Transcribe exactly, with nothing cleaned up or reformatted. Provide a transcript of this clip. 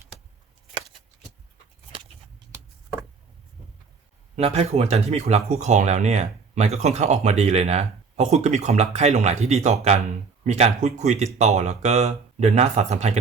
หน้าไพ่คุณวันจันทร์ที่มีคนรักคู่ครองแล้วเนี่ยมันก็ค่อนข้างออกมาดีเลยนะเพราะคุณก็มีความรักใคร่หลงใหลที่ดีต่อกันมีการพูดคุยติดต่อแล้วก็เดินหน้าสานสัมพันธ์กัน